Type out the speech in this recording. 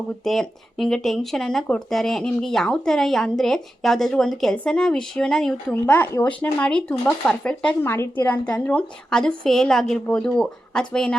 ಹೋಗುತ್ತೆ, ನಿಮಗೆ ಟೆನ್ಷನನ್ನು ಕೊಡ್ತಾರೆ. ನಿಮಗೆ ಯಾವ ಥರ ಅಂದರೆ ಯಾವುದಾದ್ರೂ ಒಂದು ಕೆಲಸನ ವಿಷಯನ ನೀವು ತುಂಬ ಯೋಚನೆ ಮಾಡಿ ತುಂಬ ಪರ್ಫೆಕ್ಟಾಗಿ ಮಾಡಿರ್ತೀರ ಅಂತಂದರೂ ಅದು ಫೇಲ್ ಆಗಿರ್ಬೋದು ಅಥವಾ.